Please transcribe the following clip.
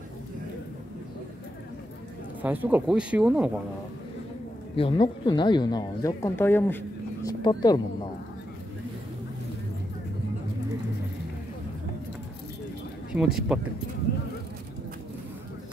最初からこういう仕様なのかな。いや、そんなことないよな。若干タイヤも引っ張ってあるもんな。気持ち引っ張ってる。